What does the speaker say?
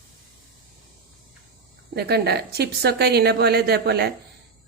ഇത് കണ്ട ചിപ്സൊക്കെ അരിയണ പോലെ ഇതേപോലെ.